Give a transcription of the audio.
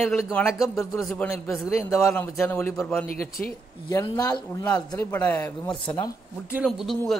நேயர்களுக்கு வணக்கம். பெருத்துளசி பன்னீர் பேசுகிறேன். இந்த வாரம் நம்ம சேனல் ஒளிபரப்பான நிகழ்ச்சி என்னால் உன்னால் திரைப்பட விமர்சனம். முற்றிலும் புதுமுக.